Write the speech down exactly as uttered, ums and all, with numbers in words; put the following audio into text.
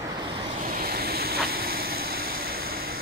(no speech)